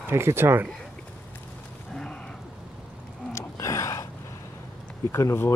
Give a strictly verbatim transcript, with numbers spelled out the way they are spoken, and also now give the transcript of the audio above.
Take your time. You couldn't avoid.